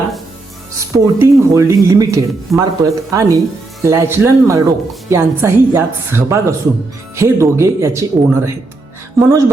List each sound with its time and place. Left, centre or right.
0.9 s a woman's voice: centre